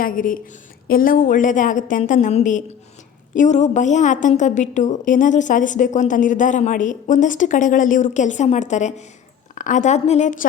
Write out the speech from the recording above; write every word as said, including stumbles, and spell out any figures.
ಆಗಿರಿ, ಎಲ್ಲವೂ ಒಳ್ಳೆಯದೇ ಆಗುತ್ತೆ ಅಂತ ನಂಬಿ. ಇವರು ಭಯ ಆತಂಕ ಬಿಟ್ಟು ಏನಾದರೂ ಸಾಧಿಸಬೇಕು ಅಂತ ನಿರ್ಧಾರ ಮಾಡಿ ಒಂದಷ್ಟು ಕಡೆಗಳಲ್ಲಿ ಇವರು ಕೆಲಸ ಮಾಡ್ತಾರೆ. ಅದಾದಮೇಲೆ ಚ.